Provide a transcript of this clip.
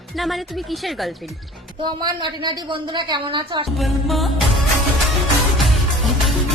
না মানে তুমি কিসের গার্লফ্রেন্ড? তো আমার নটি নটি বন্ধুরা কেমন আছো?